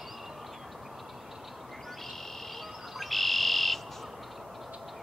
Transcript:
(no speech)